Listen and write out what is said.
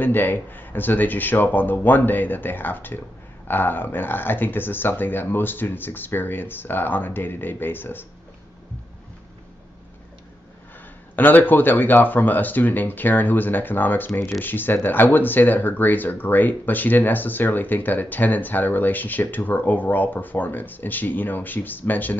Day, and so they just show up on the one day that they have to. And I think this is something that most students experience on a day-to-day basis. Another quote that we got from a student named Karen, who was an economics major, she said that I wouldn't say that her grades are great, but she didn't necessarily think that attendance had a relationship to her overall performance. And she mentioned